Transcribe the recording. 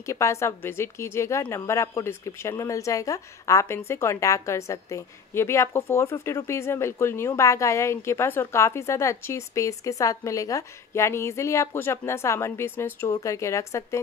के पास आप विजिट कीजिएगा, नंबर आपको डिस्क्रिप्शन में मिल जाएगा, आप इनसे कांटेक्ट कर सकते हैं। ये भी आपको 450 रुपीज़ में बिल्कुल न्यू बैग आया है इनके पास और काफ़ी ज़्यादा अच्छी स्पेस के साथ मिलेगा, यानी ईजिली आप कुछ अपना सामान भी इसमें स्टोर करके रख सकते हैं।